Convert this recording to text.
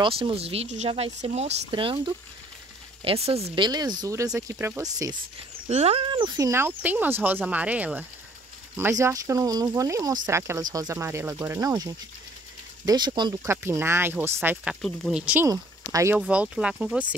Próximos vídeos já vai ser mostrando essas belezuras aqui pra vocês. Lá no final tem umas rosas amarelas, mas eu acho que eu não vou nem mostrar aquelas rosas amarelas agora não, gente. Deixa quando capinar e roçar e ficar tudo bonitinho, aí eu volto lá com vocês.